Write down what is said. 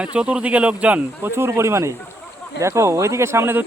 চতুর্দিকে লোকজন প্রচুর পরিমাণে। দেখো ওইদিকে সামনে।